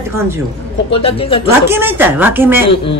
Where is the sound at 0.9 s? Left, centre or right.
Centre.